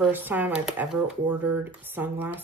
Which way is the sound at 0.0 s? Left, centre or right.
Centre.